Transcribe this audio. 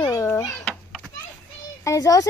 And there's also